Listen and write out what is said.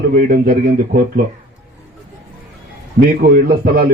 వేయడం జరిగింది కోర్టులో. మీకు ఇళ్ల స్థలాలు.